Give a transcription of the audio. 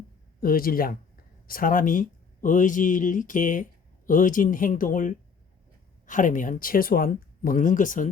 어질량. 사람이 어질게 어진 행동을 하려면 최소한 먹는 것은